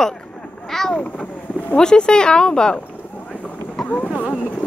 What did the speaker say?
Ow. What you saying ow about?